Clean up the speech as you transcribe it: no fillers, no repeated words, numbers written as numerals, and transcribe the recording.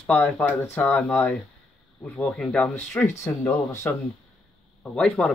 Inspired by the time I was walking down the street and all of a sudden a white man.